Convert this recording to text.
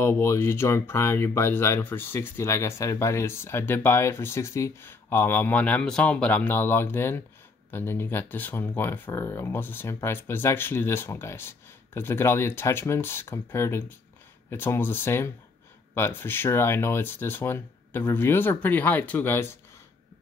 Oh, well, if you join Prime, you buy this item for 60. Like I said, I did buy it for 60. I'm on Amazon, but I'm not logged in. But then you got this one going for almost the same price. But it's actually this one, guys. Because look at all the attachments compared to, it's almost the same. But for sure, I know it's this one. The reviews are pretty high too, guys.